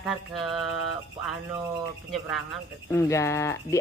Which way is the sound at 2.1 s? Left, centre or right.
Centre.